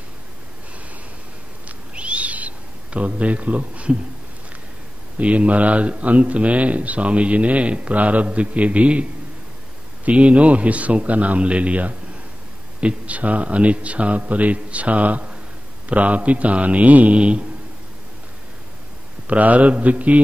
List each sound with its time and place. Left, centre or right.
2.0 s owl: right
5.1 s speech: right
10.0 s speech: right
19.2 s speech: right